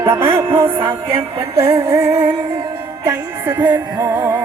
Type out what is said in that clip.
ละมาพอสาวแก้มเปิ้นเปิ้นใจสะเทือนพอ